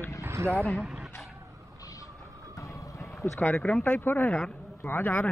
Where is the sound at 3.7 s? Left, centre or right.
Centre.